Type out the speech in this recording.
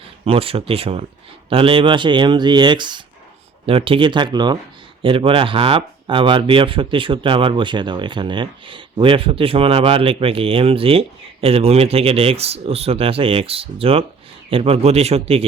মোট শক্তি সমান। তাহলে এবার আসে MG x ঠিকই থাকলো, এরপরে হাফ, আবার বিভব শক্তির সূত্র আবার বসিয়ে দাও এখানে। বিভব শক্তি সমান আবার লিখবে কি MG, এই যে ভূমি থেকে এক্স উচ্চতা আছে এক্স যোগ, এরপর গতি শক্তি কি?